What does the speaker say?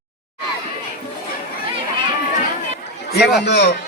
ಈ ಒಂದು.